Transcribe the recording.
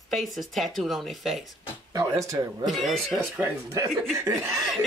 Faces tattooed on their face. Oh, that's terrible. That's crazy.